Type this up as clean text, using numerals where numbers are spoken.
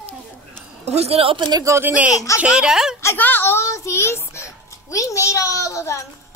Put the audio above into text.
Who's going to open their golden egg? Jada? I got all of these. We made all of them.